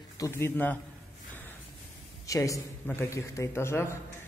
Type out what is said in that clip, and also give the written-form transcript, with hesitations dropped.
Тут видно часть на каких-то этажах.